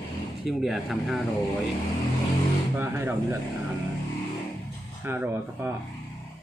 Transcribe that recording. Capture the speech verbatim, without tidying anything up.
ที่โรงเรียนทำห้าร้อย ก็ให้เรานี่แหละทำ ห้าร้อยเขาก็